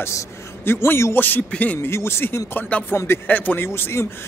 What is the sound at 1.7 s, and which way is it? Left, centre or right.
Speech, left.